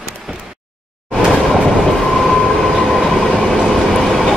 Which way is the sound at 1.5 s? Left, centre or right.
Centre.